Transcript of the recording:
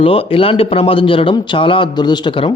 ఇలాంటి ప్రమాదం జరగడం చాలా దురదృష్టకరం.